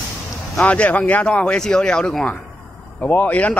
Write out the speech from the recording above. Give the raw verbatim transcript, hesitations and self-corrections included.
啊，这个番茄摊火烧了，你看，有无？伊咱。